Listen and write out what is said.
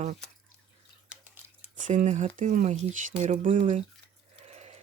Цей негатив магічний робили.